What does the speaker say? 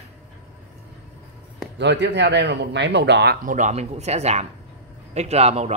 Rồi tiếp theo đây là một máy màu đỏ, màu đỏ mình cũng sẽ giảm XR màu đỏ.